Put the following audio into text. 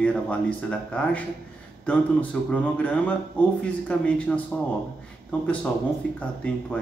Avalista da Caixa, tanto no seu cronograma ou fisicamente na sua obra. Então, pessoal, vamos ficar atento.